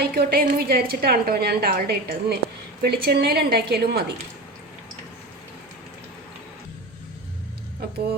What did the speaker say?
ആയിക്കോട്ടെ എന്ന് വിചാരിച്ചിട്ടാണ് കേട്ടോ ഞാൻ ഡാൽഡ ഇട്ടത്. വെളിച്ചെണ്ണയിൽ ഉണ്ടാക്കിയാലും മതി. അപ്പോൾ